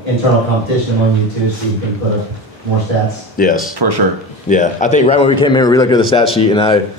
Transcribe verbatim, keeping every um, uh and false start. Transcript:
Internal competition among you two, so you can put up more stats. Yes. For sure. Yeah, I think right when we came in, we looked at the stat sheet, and I.